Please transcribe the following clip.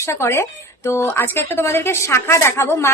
করে। তো আজকে একটা তোমাদেরকে শাখা দেখাবো। মা।